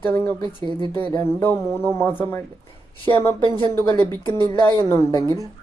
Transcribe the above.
ഒക്കെ ചെയ്തിട്ട് 2-ഓ 3-ഓ മാസമായിട്ട് ക്ഷേമ പെൻഷൻ തുക ലഭിക്കുന്നില്ല എന്നുണ്ടെങ്കിൽ.